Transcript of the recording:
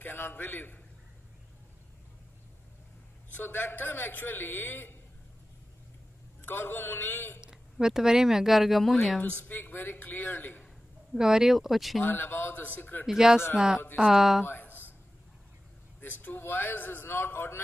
В это время Гарга Муни говорил очень ясно о